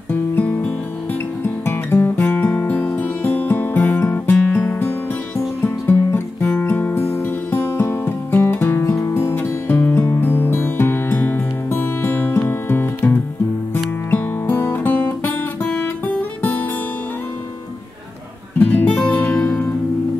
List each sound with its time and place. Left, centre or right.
0.1 s music: left
1.4 s music: left
7.0 s music: left
8.9 s music: left
18.6 s music: left